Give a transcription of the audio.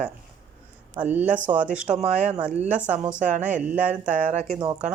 നല്ല സ്വാദിഷ്ടമായ നല്ല സമൂസയാണ്. എല്ലാവരും തയ്യാറാക്കി നോക്കണം.